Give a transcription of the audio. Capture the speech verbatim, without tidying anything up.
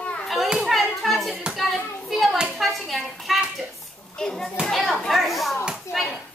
And when you try to touch it, it's gonna feel like touching a cactus. It'll hurt. Like.